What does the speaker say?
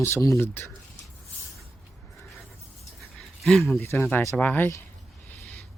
Sumunod. Ayan, nandito na tayo sa bahay.